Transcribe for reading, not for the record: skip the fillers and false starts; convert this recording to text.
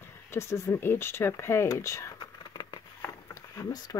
Just as an edge to a page. I missed